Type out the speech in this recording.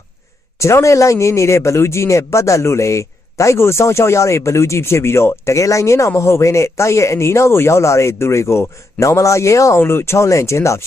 ခြေထောက်နဲ့လိုက်နင်းနေတဲ့ဘလူးကြီးနဲ့ပတ်သက်လို့လေတိုက်ကိုစောင့်ရှောက်ရတဲ့ဘလူးကြီးဖြစ်ပြီးတော့တကယ်လိုက်နင်းတာမဟုတ်ဘဲနဲ့တိုက်ရဲ့အနီးနားကိုရောက်လာတဲ့သူတွေကိုနောင်မလာရဲအောင်လို့ခြောက်လန့်ခြင်းသာ။